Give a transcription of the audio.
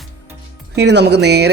ഇനി നമുക്ക് നേരെ